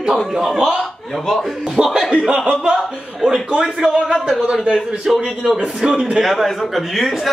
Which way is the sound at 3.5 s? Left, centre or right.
Centre.